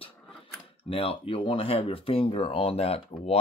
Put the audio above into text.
Now, you'll want to have your finger on that